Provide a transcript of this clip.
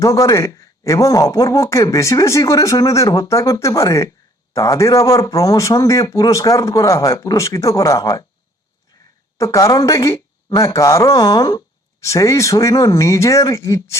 করে এবং অপরপক্ষে বেশি বেশি করে সৈন্যদের হত্যা করতে পারে, তাদের আবার প্রমোশন দিয়ে পুরস্কার করা হয়, পুরস্কৃত করা হয়। তো কারণটা কি? না, কারণ সেই সৈন্য নিজের ইচ্ছে।